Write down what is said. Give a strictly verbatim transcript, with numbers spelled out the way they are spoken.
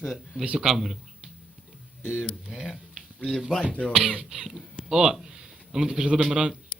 Десь у камеру. І, ебать його. О! А ну покажи зуби, Мирон.